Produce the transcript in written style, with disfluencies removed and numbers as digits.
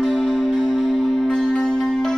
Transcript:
(no speech)